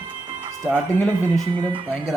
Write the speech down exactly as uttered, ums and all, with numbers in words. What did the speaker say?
സ്റ്റാർട്ടിങ്ങിലും ഫിനിഷിങ്ങിലും ഭയങ്കര.